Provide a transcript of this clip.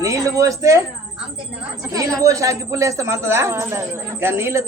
నీళ్లు పోస్తే, నీళ్లు పోసి అగ్గి పుల్లేస్తే మంతదా? కానీ నీళ్ళు.